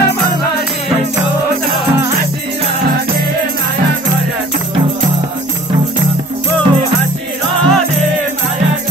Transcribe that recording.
मनभरि।